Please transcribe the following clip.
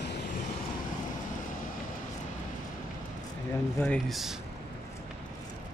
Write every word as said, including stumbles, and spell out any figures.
Ayan guys.